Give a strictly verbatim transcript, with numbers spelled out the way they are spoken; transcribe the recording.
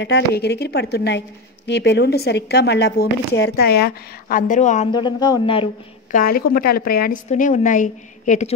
కెరటాలు ఎగిరెగిరి పడుతున్నాయి. ఈ బెలూన్లు సరిగ్గా మళ్ళా భూమిని చేరతాయా? అందరూ ఆందోళనగా ఉన్నారు. గాలి గుమ్మటాలు ప్రయాణిస్తూనే ఉన్నాయి. ఎటు.